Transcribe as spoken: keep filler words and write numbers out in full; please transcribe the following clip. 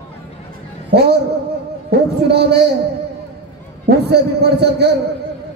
और उपचुनाव में उससे भी बढ़ चढ़कर।